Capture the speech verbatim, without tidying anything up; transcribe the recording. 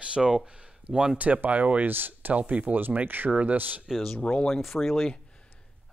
So one tip I always tell people is make sure this is rolling freely.